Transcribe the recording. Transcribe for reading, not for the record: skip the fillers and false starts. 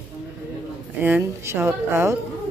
Ayan, shout out.